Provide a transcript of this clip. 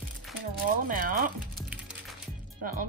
I'm gonna roll them out. That will